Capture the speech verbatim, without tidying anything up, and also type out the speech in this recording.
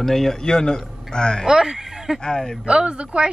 Now you, you know, alright. What? Alright, bro. What was the question?